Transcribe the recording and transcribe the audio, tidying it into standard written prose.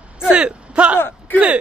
스파크!